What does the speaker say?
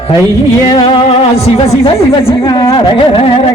ஐயா சிவ சிவ சிவ சிவ.